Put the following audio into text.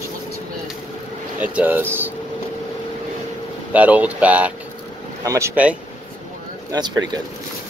It does. That old back. How much you pay? 4. That's pretty good.